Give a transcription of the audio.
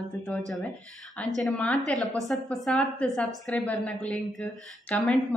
ತೋಜವೆ. ಅಂಚನೆ ಮಾತೆರ್ಲ ಪೊಸತ್ ಪೊಸಾತ್ ಸಬ್ಸ್ಕ್ರೈಬರ್ನಕುಲು ಎಂಕ್ ಕಮೆಂಟ್.